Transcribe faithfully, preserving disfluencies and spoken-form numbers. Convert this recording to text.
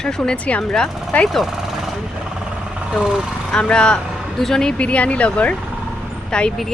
শুনেছি আমরা, তাই তো? তো আমরা দুজনেই বিরিয়ানি লাভার, তাই বিরিয়ানি।